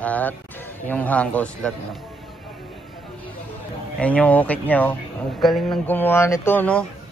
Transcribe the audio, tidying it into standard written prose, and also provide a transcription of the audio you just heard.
At yung hanko slot, no. Ayan yung ukit niya, oh. Ang galing ng gumawa nito, no.